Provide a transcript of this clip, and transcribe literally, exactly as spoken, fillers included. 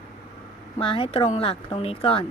มาให้ตรงหลักตรงนี้ก่อน